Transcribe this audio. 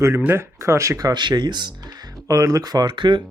Bölümle karşı karşıyayız. Ağırlık farkı.